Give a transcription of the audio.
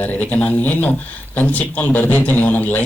ಇದಕ್ಕೆ ನಾನು ಏನು ಕನ್ಸಿಟ್ಕೊಂಡು ಬರ್ದಿರ್ತೀನಿ ಒಂದೊಂದು ಲೈನ್.